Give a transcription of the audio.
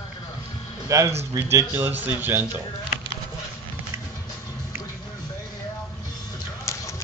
That is ridiculously gentle.